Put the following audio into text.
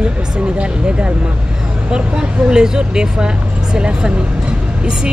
Au Sénégal légalement. Par contre, pour les autres, des fois, c'est la famille. Ici,